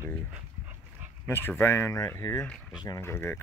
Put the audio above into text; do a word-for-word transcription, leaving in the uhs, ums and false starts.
Do. Mister Van right here is gonna go get